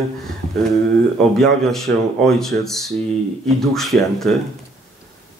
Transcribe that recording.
Objawia się Ojciec i Duch Święty.